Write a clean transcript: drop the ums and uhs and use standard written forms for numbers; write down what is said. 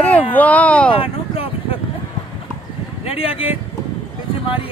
अरे वाह। No problem. Ready again. फिर से मारिए।